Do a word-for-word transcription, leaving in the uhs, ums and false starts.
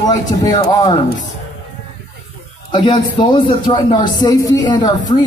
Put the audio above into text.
Right to bear arms against those that threatened our safety and our freedom.